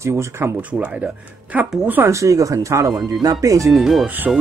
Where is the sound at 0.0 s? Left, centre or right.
Right.